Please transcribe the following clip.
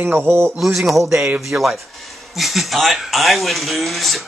Losing a whole day of your life. I would lose.